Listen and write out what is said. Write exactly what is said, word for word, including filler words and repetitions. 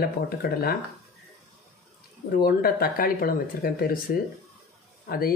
போட்டுக்கிடலாம். ஒரு ஒன்றரை தக்காளி பழம் வச்சுருக்கேன் பெருசு, அதையும்.